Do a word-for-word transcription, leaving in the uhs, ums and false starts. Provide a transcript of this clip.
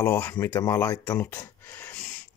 Mitä mä oon laittanut.